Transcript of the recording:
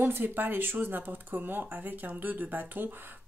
On ne fait pas les choses n'importe comment avec un 2 de bâton.